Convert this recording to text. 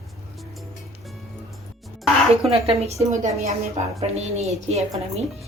দেখুন, একটা মিক্সির মধ্যে আমি আমের পাল্পটা নিয়ে নিয়েছি। এখন আমি